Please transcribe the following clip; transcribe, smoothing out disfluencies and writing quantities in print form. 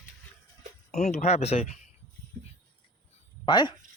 จะพาไปใส่ ไป